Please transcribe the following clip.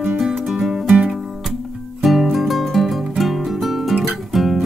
(no speech)